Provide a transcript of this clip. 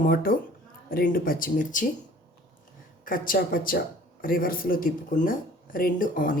Tomato, 2 పచ్చిమిర్చి, కచ్చా పచ్చ రివర్స్లో తిప్పుకున్న 2 ఆనియన్.